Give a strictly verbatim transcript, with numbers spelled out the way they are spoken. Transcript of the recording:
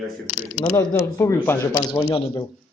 Ja się wcześniej No, no, no, mówił pan, że pan zwolniony był.